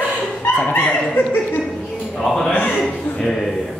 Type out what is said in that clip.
Sacaste cualquier. ¿Abajo también?